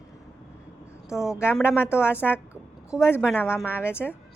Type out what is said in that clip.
તો ગામડામાં તો આ શાક ખૂબ જ બનાવવામાં આવે છે.